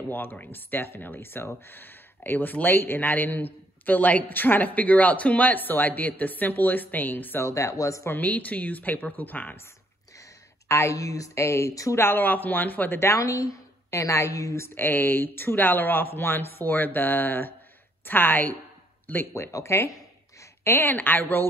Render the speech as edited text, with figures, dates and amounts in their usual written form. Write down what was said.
Walgreens, definitely. So it was late and I didn't feel like trying to figure out too much. So I did the simplest thing. So that was for me to use paper coupons. I used a $2 off one for the Downy, and I used a $2 off one for the Tide liquid, okay? And I rolled